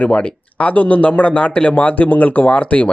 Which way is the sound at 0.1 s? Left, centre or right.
Left.